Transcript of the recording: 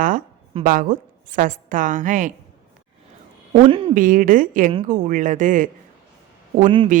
बहुत सस्ता है. உன் வீடு எங்கு உள்ளது? உன்.